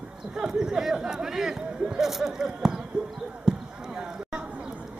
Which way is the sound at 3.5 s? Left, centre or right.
Centre.